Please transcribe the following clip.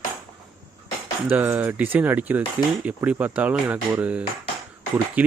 இந்த டிசைன் அடிக்கிறதுக்கு எப்படி பார்த்தாலும் எனக்கு ஒரு கிளி.